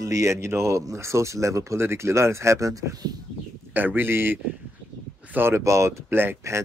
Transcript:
And social level, politically, a lot has happened. I really thought about Black Panther.